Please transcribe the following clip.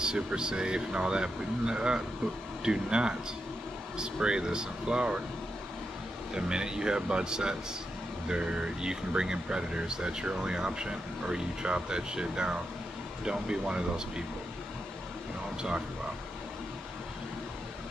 Super safe and all that, but do not spray this in flower. The minute you have bud sets, there you can bring in predators. That's your only option, or you chop that shit down. Don't be one of those people. You know what I'm talking about.